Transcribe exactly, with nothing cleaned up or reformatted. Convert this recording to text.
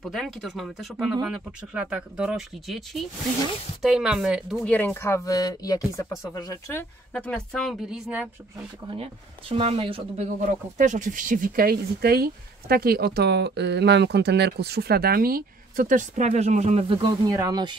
Spodenki to już mamy też opanowane mhm. po trzech latach, dorośli dzieci. Mhm. W tej mamy długie rękawy i jakieś zapasowe rzeczy. Natomiast całą bieliznę, przepraszam cię kochanie, trzymamy już od ubiegłego roku, też oczywiście w Ikei, z Ikei, w takiej oto y, małym kontenerku z szufladami, co też sprawia, że możemy wygodnie rano